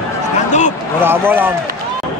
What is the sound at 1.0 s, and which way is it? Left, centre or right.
Speech, centre.